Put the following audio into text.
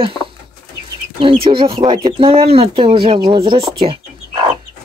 Ну ничего, уже хватит, наверное, ты уже в возрасте.